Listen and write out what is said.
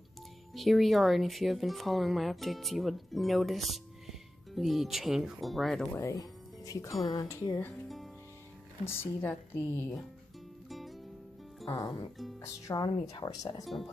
Here we are, and if you have been following my updates, you would notice the change right away. If you come around here, you can see that the astronomy tower set has been